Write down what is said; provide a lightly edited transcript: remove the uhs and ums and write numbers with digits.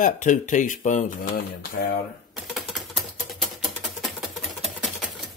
About 2 teaspoons of onion powder.